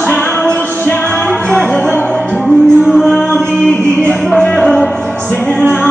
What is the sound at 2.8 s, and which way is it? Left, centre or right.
Music, centre.